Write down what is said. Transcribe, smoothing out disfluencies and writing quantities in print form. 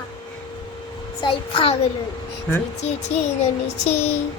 সেই পাগল। ছি ছি ছি।